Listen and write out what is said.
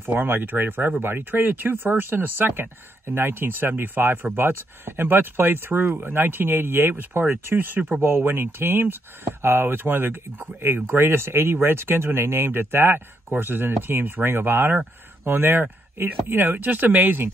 For him, like he traded for everybody. He traded 2 firsts and a second in 1975 for Butts. And Butts played through 1988, was part of 2 Super Bowl winning teams. Was one of the greatest 80 Redskins when they named it that. Of course, is in the team's Ring of Honor on there. You know, just amazing.